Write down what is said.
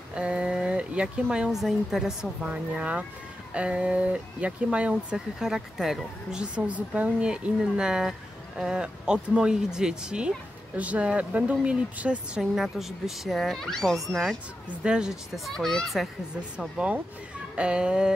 Jakie mają zainteresowania, jakie mają cechy charakteru, że są zupełnie inne od moich dzieci, że będą mieli przestrzeń na to, żeby się poznać, zderzyć te swoje cechy ze sobą.